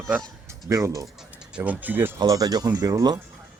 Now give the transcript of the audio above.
বেরোলো এবং তীরের ফালাটা যখন বেরোলো।